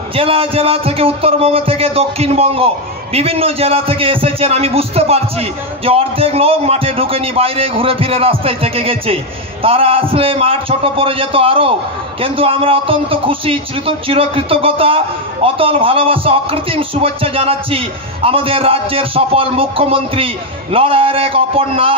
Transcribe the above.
জেলা জেলা থেকে, উত্তরবঙ্গ থেকে দক্ষিণবঙ্গ, বিভিন্ন জেলা থেকে এসেছেন। আমি বুঝতে পারছি যে অর্ধেক লোক মাঠে ঢুকেনি, বাইরে ঘুরে ফিরে রাস্তায় থেকে গেছে। তারা আসলে মাঠ ছোট পড়ে যেত আরও, কিন্তু আমরা অত্যন্ত খুশি, চিরকৃতজ্ঞতা, অতল ভালোবাসা, অকৃত্রিম শুভেচ্ছা জানাচ্ছি আমাদের রাজ্যের সফল মুখ্যমন্ত্রী, লড়াইয়ের এক অপর নাম।